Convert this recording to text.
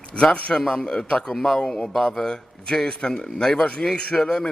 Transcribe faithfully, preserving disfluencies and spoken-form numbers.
Zawsze mam taką małą obawę, gdzie jest ten najważniejszy element.